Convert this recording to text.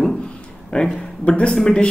Right? But this limitation